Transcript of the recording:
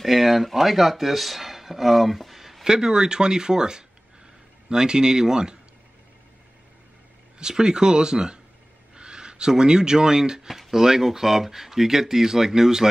And I got this February 24th, 1981. It's pretty cool, isn't it? So when you joined the Lego Club, you get these like newsletters.